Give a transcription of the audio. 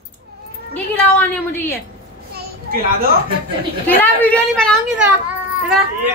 ये खिलाओ आने मुझे, ये खिला दो। खिला, वीडियो नहीं बनाऊंगी जरा।